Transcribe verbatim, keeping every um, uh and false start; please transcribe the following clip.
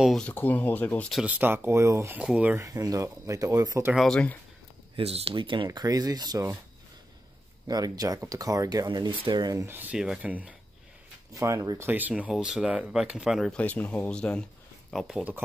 Hose, the cooling hose that goes to the stock oil cooler and the like the oil filter housing, his is leaking like crazy. So gotta jack up the car, get underneath there, and see if I can find a replacement hose for that. If I can find a replacement hose, then I'll pull the car.